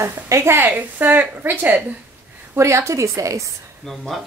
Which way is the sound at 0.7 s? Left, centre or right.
Right.